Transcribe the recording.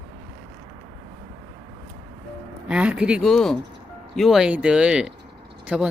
아, 그리고 요 아이들 저번.